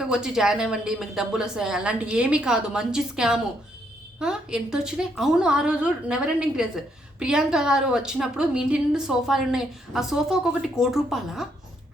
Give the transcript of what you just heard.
వచ్చి జాయిన్ అవ్వండి, మీకు డబ్బులు వస్తాయి, అలాంటి ఏమీ కాదు, మంచి స్కాము. ఎంత వచ్చినాయి? అవును, ఆ రోజు never ending craze Priyanka గారు వచ్చినప్పుడు మీ ఇంటి నిండా సోఫాలు ఉన్నాయి. ఆ సోఫా ఒక్కొక్కటి ₹1 కోటి.